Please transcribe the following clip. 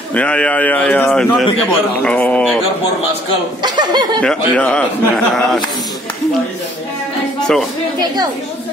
Yeah. Not think about it. Oh. For muscle. Yeah. So. Okay, go.